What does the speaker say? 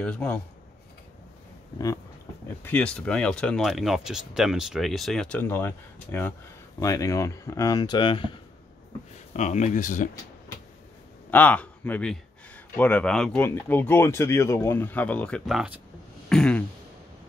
As well. Yeah, it appears to be. I'll turn the lighting off just to demonstrate. You see, I turned the lighting on, and oh, maybe this is it. Ah, maybe whatever. We'll go into the other one and have a look at that.